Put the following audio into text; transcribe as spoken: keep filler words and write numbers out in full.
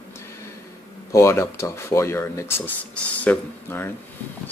power adapter for your Nexus seven. Alright.